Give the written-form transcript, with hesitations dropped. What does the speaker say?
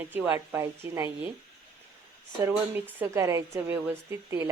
वाट पाहायची नाहीये. सर्व मिक्स करायचं व्यवस्थित.